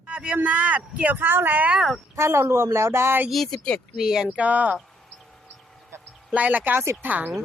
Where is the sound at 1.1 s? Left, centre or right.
Right.